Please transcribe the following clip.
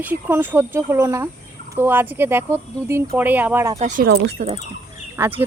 বেশিক্ষণ সহ্য হলো না। তো আজকে দেখো দুদিন পরে আবার আকাশের অবস্থা দেখো। আজকে।